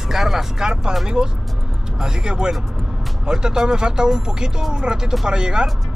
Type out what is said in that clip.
Las carpas, amigos. Así que bueno, ahorita todavía me falta un poquito, un ratito para llegar.